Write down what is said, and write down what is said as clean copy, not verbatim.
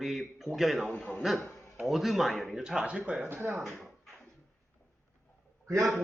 우리 보기에 나온 단어는 admiring. 잘 아실 거예요. 찬양하는 거. 그냥.